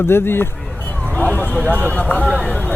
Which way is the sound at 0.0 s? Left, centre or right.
Left.